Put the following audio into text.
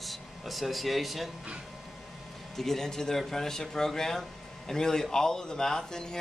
Association to get into their apprenticeship program. And really all of the math in here.